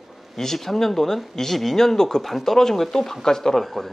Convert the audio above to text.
23년도는 22년도 그 반 떨어진 거에 또 반까지 떨어졌거든요.